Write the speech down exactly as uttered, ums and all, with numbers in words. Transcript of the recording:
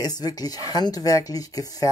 Ist wirklich handwerklich gefertigt.